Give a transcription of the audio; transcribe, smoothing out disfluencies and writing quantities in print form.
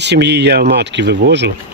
Сім'ї я матки вивожу.